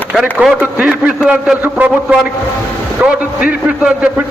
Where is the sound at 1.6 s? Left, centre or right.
Right.